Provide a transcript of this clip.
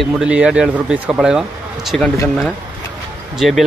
एक मॉडल ये है, 150 रुपये इसका पड़ेगा, अच्छी कंडीशन में है। JBL।